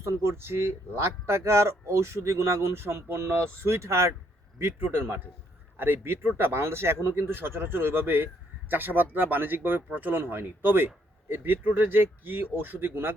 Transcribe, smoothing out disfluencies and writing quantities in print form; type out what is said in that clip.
অবস্থান করছি লাখ টাকার ঔষধি গুণাগুণ সম্পন্ন সুইট হার্ট বিটরুটের মাঠে। আর এই বিটরুটটা বাংলাদেশে এখনও কিন্তু সচরাচর ওইভাবে চাষাবাদটা বাণিজ্যিকভাবে প্রচলন হয়নি। তবে এই বিটরুটের যে কি ঔষধি গুণাগুণ।